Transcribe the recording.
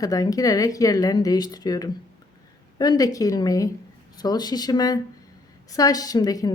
Arkadan girerek yerlerini değiştiriyorum. Öndeki ilmeği sol şişime, sağ şişimdeki.